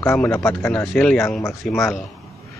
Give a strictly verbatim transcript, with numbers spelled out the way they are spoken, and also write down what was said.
Mendapatkan hasil yang maksimal.